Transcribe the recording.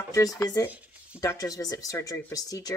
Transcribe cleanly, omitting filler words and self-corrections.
Doctor's visit, surgery procedure.